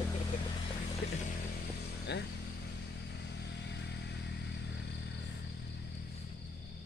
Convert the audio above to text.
Eh?